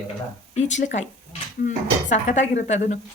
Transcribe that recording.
ಈಚಲಕಾಯಿ. ಸಖತ್ತಾಗಿರುತ್ತೆ ಅದನ್ನು.